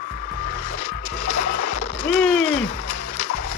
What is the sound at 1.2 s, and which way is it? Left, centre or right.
Music, left.